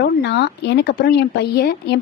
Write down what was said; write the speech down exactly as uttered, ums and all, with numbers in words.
நான், எனக்கு அப்புறம் என் பையன், என்.